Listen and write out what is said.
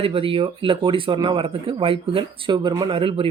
அதிபதியோ இல்லை கோடீஸ்வரனா வரதுக்கு வாய்ப்புகள் சிவபெருமான் அருள் புரி.